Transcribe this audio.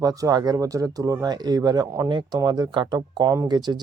পাচ্ছ আগের বছরের তুলনায় এইবারে অনেক তোমাদের কাট অফ কম গেছে।